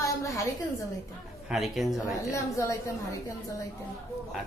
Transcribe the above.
আমরা hurricane জ্বালাইতাম। Hurricane জ্বালাইতেন? Lamp জ্বালাইতাম, hurricane জ্বালাইতাম।